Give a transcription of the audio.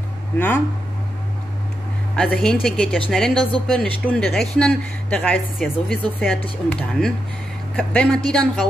Na? Also Hähnchen geht ja schnell in der Suppe, eine Stunde rechnen, der Reis ist ja sowieso fertig und dann, wenn man die dann raus